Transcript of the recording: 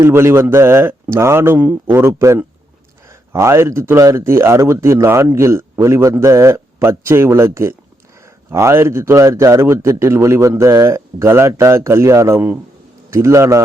வெளிவந்த நானும் ஒரு பெண், 1964 வெளிவந்த பச்சை விளக்கு, 1968 வெளிவந்த கலாட்டா கல்யாணம், தில்லானா.